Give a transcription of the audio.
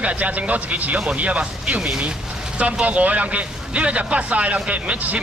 个真清楚，一支翅拢无鱼仔肉，幼绵绵，全部五个人客，你欲食83个人客，毋免1000。